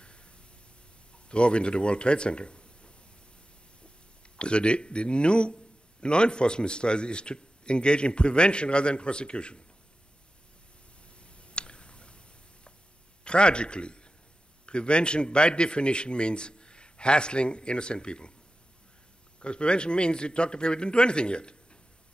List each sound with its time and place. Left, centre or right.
0.0 s a sound: left
1.1 s speech: left
4.4 s a man's voice: left
11.2 s a sound: left
13.2 s a man's voice: left
19.4 s a man's voice: left